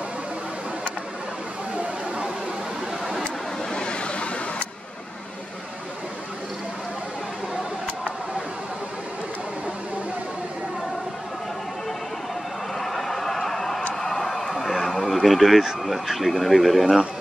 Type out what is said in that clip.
Yeah, what we're going to do is we're actually going to leave it here now.